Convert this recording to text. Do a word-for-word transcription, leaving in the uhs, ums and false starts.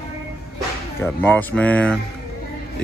Got Moss Man.